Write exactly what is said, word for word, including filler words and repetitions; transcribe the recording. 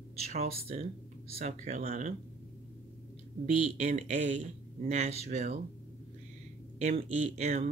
Charleston, South Carolina. B N A, Nashville. M E M.